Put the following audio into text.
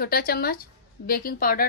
छोटा चम्मच baking powder.